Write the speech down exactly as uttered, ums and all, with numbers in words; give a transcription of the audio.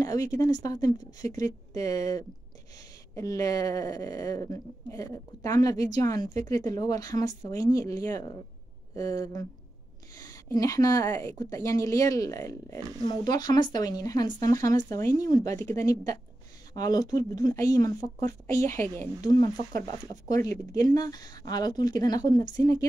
قوي كده نستخدم فكرة آه، ال آه، كنت عاملة فيديو عن فكرة اللي هو الخمس ثواني، اللي هي آه، ان إحنا كنت يعني اللي هي ال- ال- الموضوع الخمس ثواني، ان إحنا نستنى خمس ثواني وبعد كده نبدأ على طول بدون اي ما نفكر في اي حاجة، يعني بدون ما نفكر بقى في الأفكار اللي بتجيلنا، على طول كده ناخد نفسنا كده.